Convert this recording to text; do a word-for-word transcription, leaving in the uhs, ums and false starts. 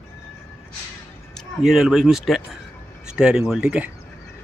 ये देख लो भाई इसमें स्टेयरिंग व्हील, ठीक है।